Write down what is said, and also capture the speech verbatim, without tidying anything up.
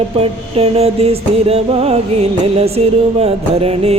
ಪಟ್ಟಣದಿ ಸ್ಥಿರವಾಗಿ ನೆಲಸಿರುವ ಧರಣಿ.